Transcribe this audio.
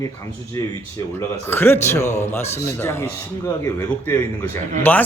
강수지의 위치에 올라갔어요. 그렇죠. 맞습니다. 시장이 심각하게 왜곡되어 있는 것이 아닌가.